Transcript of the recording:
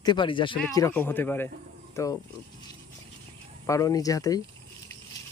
দেখতে পারি যে আসলে কিরকম হতে পারে। তো পারো নিজে হাতেই।